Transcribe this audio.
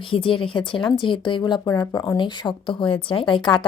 ভিজিয়ে রেখেছিলাম, যেহেতু এগুলা পোড়ার পর অনেক শক্ত হয়ে যায়, তাই কাটা।